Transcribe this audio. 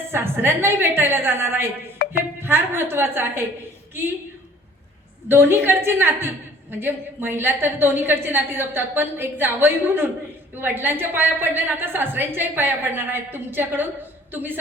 सासऱ्यांनाही भेटायला जाणार आहेत. हे फार महत्त्वाचं आहे की दोन्हीकडची नाती, म्हणजे महिला तर दोन्हीकडची नाती जपतात, पण एक जावई म्हणून वडिलांच्या पाया पडल्या आणि आता सासऱ्यांच्याही पाया पडणार आहेत तुमच्याकडून. तुम्ही.